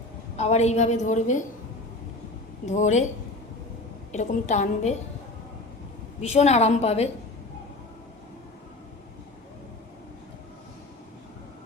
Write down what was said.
আবার এইভাবে ধরবে, ধরে এরকম টানবে, ভীষণ আরাম পাবে।